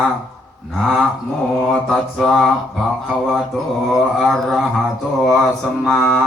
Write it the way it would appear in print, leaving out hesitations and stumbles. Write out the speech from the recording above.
Namo tassa bhagavato arahato sammā